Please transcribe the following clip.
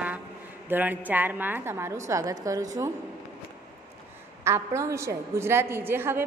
ધોરણ 4માં તમારું સ્વાગત કરું છું. આપણો વિષય ગુજરાતી, જે હવે